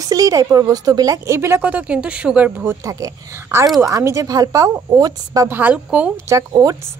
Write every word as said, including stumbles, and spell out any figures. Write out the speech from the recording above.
মুচলি টাইপৰ বস্তুবিলাক, এইবিলাকতো কিন্তু চুগাৰ বহুত থাকে। আৰু আমি যে ভাল পাওঁ অ'টছ বা ভাল কওঁ যাক অ'টছ।